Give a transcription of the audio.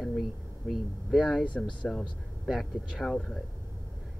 and revise themselves back to childhood.